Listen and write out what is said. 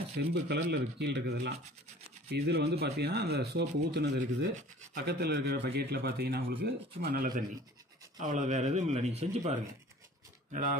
செம்பு கலரில் இருக்குது கீழே இருக்கிறதெல்லாம். இதில் வந்து பார்த்தீங்கன்னா அந்த சோப்பு ஊற்றுனது இருக்குது. பக்கத்தில் இருக்கிற பக்கெட்டில் பார்த்தீங்கன்னா உங்களுக்கு சும்மா நல்ல தண்ணி, அவ்வளோ, வேறு எதுவும் இல்லை. நீங்கள் செஞ்சு பாருங்கள். என்னடா.